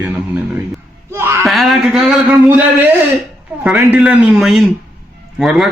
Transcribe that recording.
ನಮ್ಮ ನೆನಪಿಗೆ ಫ್ಯಾನ್ ಹಾಕಕ್ಕಾಗಲ್ಲ ಕಣ್ ಮೂದಾವೆ, ಕರೆಂಟ್ ಇಲ್ಲ ನಿಮ್ಮ ಮೈನ್ ಹೊಡ್ದಾಕ್.